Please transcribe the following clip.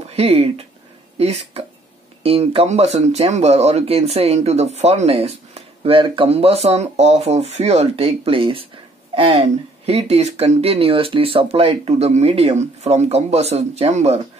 Heat is in combustion chamber, or you can say into the furnace, where combustion of a fuel take place and heat is continuously supplied to the medium from combustion chamber.